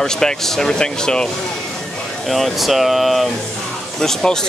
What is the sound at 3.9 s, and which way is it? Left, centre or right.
Speech, centre.